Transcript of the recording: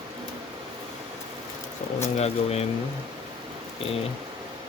So, unang gagawin, eh,